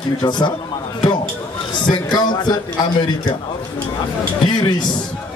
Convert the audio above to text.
Kinshasa, dont 50 Américains, 10 Russes.